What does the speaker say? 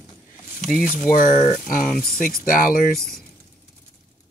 These were $6.